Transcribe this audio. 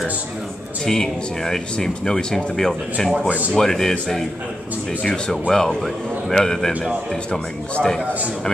Teams, you know, it just seems nobody seems to be able to pinpoint what it is they do so well, but I mean, other than they just don't make mistakes. I mean,